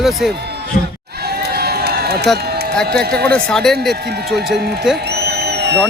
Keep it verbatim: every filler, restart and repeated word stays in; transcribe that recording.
Save. অর্থাৎ একটা একটা করে সাডেন ডেথ কিন্তু চলছে এই মুহূর্তে।